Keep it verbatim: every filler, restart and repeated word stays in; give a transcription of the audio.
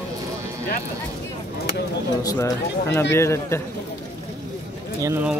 Do'stlar, ana bu yerda bitta yana.